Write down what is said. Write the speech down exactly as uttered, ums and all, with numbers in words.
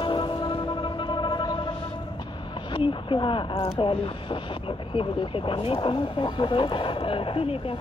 Réussira à réaliser l'objectif de cette année? Comment s'assurer euh, que les personnes